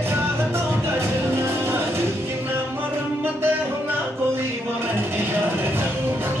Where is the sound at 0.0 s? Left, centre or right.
Right.